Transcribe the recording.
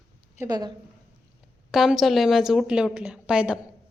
हे बघा, काम चालू आहे माझं उठल्या उठल्या पायदाब.